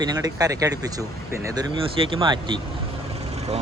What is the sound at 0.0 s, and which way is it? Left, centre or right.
Speech, centre.